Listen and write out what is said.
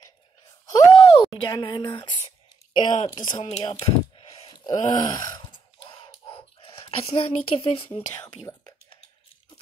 Oh, down, Inox. Yeah, just help me up. Ugh. I do not need convincing to help you up.